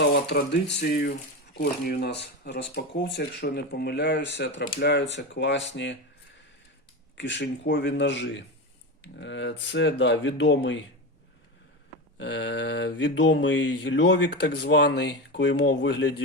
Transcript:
Стало традицією, в кожній у нас розпаковці, якщо не помиляюся, трапляються класні кишенькові ножи. Це, да, відомий льовік, так званий, клеймо в вигляді.